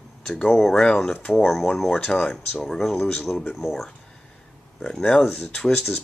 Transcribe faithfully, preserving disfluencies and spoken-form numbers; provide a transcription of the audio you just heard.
to go around the form one more time. So we're gonna lose a little bit more. But now that the twist has